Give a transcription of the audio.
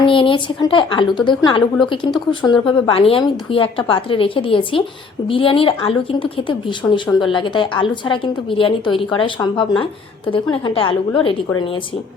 নিয়ে নিয়েছি এখানটায় আলু। তো দেখুন আলুগুলোকে কিন্তু খুব সুন্দরভাবে বানিয়ে আমি ধুয়ে একটা পাত্রে রেখে দিয়েছি। বিরিয়ানির আলু কিন্তু খেতে ভীষণই সুন্দর লাগে, তাই আলু ছাড়া কিন্তু বিরিয়ানি তৈরি করাই সম্ভব নয়। তো দেখুন এখানটায় আলুগুলো রেডি করে নিয়েছি।